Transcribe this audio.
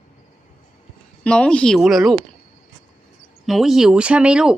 น้องหิวเหรอลูก หนูหิวใช่ไหมลูก